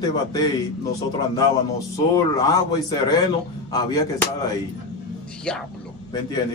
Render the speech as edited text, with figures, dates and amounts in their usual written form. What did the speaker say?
Batey, nosotros andábamos sol, agua y sereno, había que estar ahí. Diablo. ¿Me entiendes?